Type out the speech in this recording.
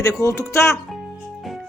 De koltukta.